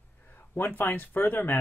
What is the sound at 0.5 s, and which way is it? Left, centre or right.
Speech, left.